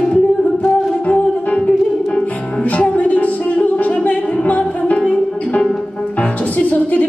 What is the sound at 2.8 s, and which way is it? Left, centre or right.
Music, left.